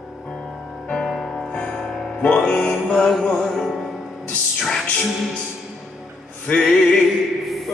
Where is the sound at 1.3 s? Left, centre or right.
Centre.